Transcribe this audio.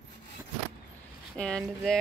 And there.